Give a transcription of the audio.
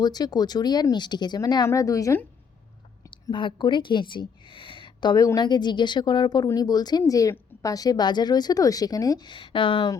হচ্ছে কচুরি আর মিষ্টি খেয়েছে, মানে আমরা দুইজন ভাগ করে খেয়েছি। তবে উনাকে জিজ্ঞাসা করার পর উনি বলছেন যে পাশে বাজার রয়েছে, তো সেখানে।